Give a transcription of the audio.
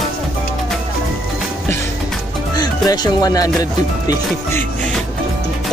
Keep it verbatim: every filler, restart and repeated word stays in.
Presyong one hundred fifty.